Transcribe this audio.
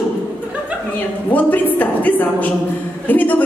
Нет. Вот представь, ты замужем. И медовый.